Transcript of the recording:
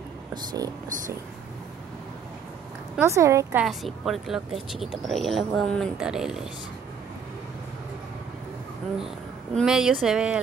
Así, así. No se ve casi porque lo que es chiquito, pero yo les voy a aumentar el S. Medio se ve.